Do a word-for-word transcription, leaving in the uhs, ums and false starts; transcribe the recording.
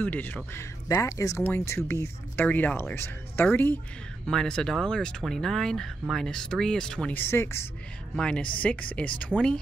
Digital. That is going to be thirty dollars. thirty minus a dollar is twenty-nine, minus three is twenty-six, minus six is twenty.